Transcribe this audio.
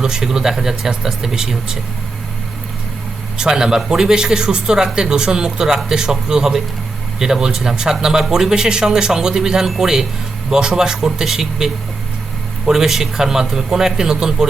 সেগুলো দেখা যাচ্ছে আস্তে আস্তে বেশি হচ্ছে। 6 নাম্বার, পরিবেশকে সুস্থ রাখতে, দূষণমুক্ত রাখতে সক্রিয় হবে, যেটা বলছিলাম। 7 নাম্বার, পরিবেশের সঙ্গে সঙ্গতিবিধান করে বসবাস করতে শিখবে পরিবেশ শিক্ষার মাধ্যমে। কোনো একটি নতুন।